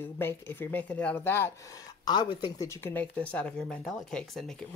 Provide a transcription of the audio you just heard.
Make if you're making it out of that, I would think that you can make this out of your mandala cakes and make it